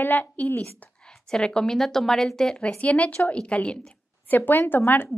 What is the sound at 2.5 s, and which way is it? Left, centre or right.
A woman's voice, left.